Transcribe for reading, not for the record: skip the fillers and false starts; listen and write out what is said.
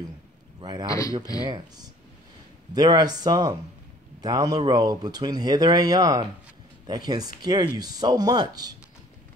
Right out of your pants. There are some down the road between hither and yon that can scare you so much.